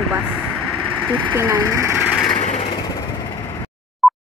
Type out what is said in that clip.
Bus. 59.